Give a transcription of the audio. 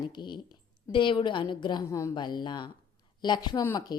దేవుడు అనుగ్రహం వల్ల లక్ష్మమ్మకి.